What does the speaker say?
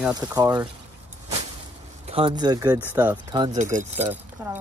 Out the car. Tons of good stuff. Tons of good stuff.